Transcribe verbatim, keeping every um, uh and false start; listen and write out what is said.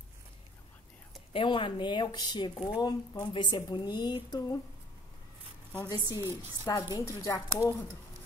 É um anel que chegou. Vamos ver se é bonito. Vamos ver se está dentro de acordo.